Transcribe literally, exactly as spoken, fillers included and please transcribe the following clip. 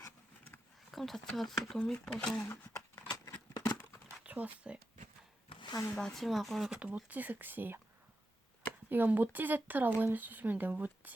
색감 자체가 진짜 너무 이뻐서 좋았어요. 다음에 마지막으로 이것도 모찌 색시예요. 이건 모찌 세트라고 해주시면 돼요. 모찌.